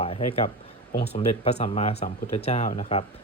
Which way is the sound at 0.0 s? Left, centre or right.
Left.